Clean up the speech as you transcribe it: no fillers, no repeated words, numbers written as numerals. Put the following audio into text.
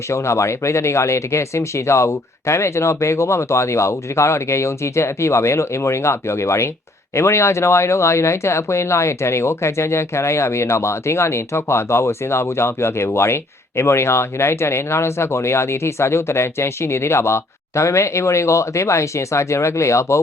ရှုံးထားပါတယ်။ပရိသတ်တွေကလည်းတကယ်စိတ်မရှိကြဘူး။ဒါပေမဲ့ကျွန်တော်ဘယ်ကိုမှမသွားသေးပါဘူး။ဒီတခါတော့တကယ်ယုံကြည်ချက်အပြည့်ပါပဲလို့အင်မိုရင်ကပြောခဲ့ပါတယ်။အင်မိုရင်ကဇန်နဝါရီတုန်းက United အဖွင့်လှရဲ့ဒဏ်တွေကိုခပ်ကြမ်းကြမ်းခံလိုက်ရပြီးတဲ့နောက်မှာအသင်းကနေထွက်ခွာသွားဖို့စဉ်းစားဖို့ကြောင်းပြောခဲ့ဖူးပါတယ်။အင်မိုရင်ဟာ United နဲ့2029နွေရာသီအထိစာချုပ်သက်တမ်းကျန်ရှိနေသေးတာပါ။ဒါပေမဲ့အင်မိုရင်ကိုအသင်းပိုင်ရှင်ဆာဂျင်ရက်ကလစ်ရောဘုတ်